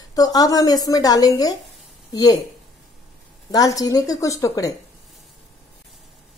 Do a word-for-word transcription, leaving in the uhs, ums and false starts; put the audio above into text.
तो अब हम इसमें डालेंगे ये दालचीनी के कुछ टुकड़े।